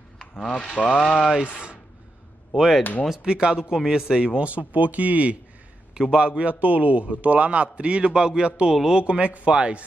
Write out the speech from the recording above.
Rapaz. Ô Ed, vamos explicar do começo aí. Vamos supor que o bagulho atolou. Eu tô lá na trilha, o bagulho atolou, como é que faz?